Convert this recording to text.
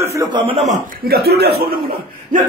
Fili ko amanama nga tulu de so muna. Ɲɛ.